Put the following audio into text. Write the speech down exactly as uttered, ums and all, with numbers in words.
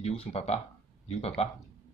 Il est où son papa? Il est où papa?